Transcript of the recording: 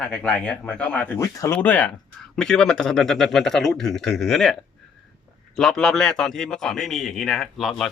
ไกลๆเงี้ยมันก็มาถึงอุ๊ยทะลุด้วยอ่ะไม่คิดว่ามันจะทะลุถึงเนี่ย รอบแรกตอนที่เมื่อก่อนไม่มีอย่างนี้นะรอย